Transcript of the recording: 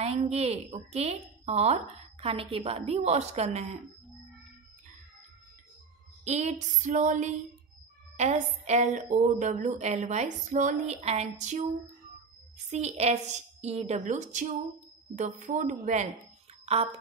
खाएंगे, ओके, और खाने के बाद भी वॉश करना है। Eat slowly, SLOWLY, slowly and chew, CHEW, chew the food well. आप।